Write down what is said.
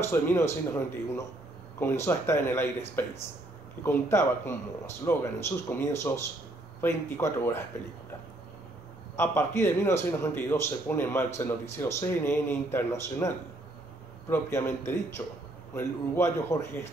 Marzo de 1991 comenzó a estar en el aire Space, que contaba como eslogan en sus comienzos 24 horas de película. A partir de 1992 se pone en marcha el noticiero CNN Internacional, propiamente dicho, con el uruguayo Jorge.